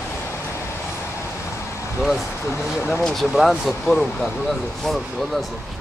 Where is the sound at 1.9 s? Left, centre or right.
Centre.